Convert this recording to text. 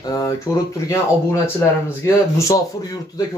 Ko'rib turgan obunachilarimizga musofir yurtida.